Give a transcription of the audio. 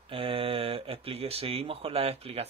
Seguimos con las explicaciones.